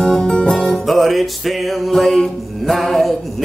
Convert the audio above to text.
But it's them late night.